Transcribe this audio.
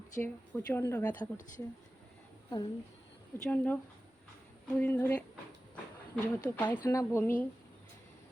প্রচণ্ড ব্যথা করছে, কারণ প্রচণ্ড দুদিন ধরে যেহেতু পায়খানা বমি।